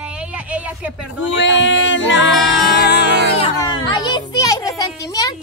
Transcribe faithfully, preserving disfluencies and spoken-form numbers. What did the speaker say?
Ella, ella que perdone también. Ahí sí hay resentimiento.